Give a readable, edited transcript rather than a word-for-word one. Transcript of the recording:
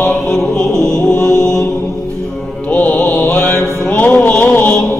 Σταυρού, τω εχθρώ.